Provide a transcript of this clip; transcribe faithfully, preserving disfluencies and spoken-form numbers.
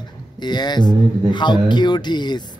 Yes, how cute he is.